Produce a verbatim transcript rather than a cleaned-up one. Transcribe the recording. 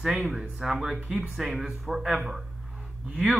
Saying this, and I'm gonna keep saying this forever. You.